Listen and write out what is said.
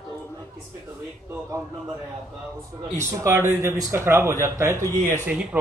तो मैं किस पे करूँ? एक तो अकाउंट नंबर है आपका, उस पर। इशू कार्ड जब इसका ख़राब हो जाता है तो ये ऐसे ही।